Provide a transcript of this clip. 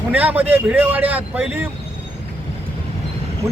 पुण्यामध्ये भिडेवाड्यात पहिली.